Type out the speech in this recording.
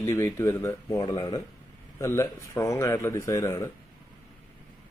Wait വരുന്ന മോഡലാണ്. നല്ല സ്ട്രോങ് ആയിട്ടുള്ള ഡിസൈനാണ്.